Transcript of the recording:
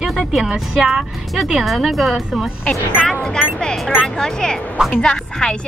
又再点了虾，又点了那个什么虾子干贝、软壳蟹，你知道海鲜。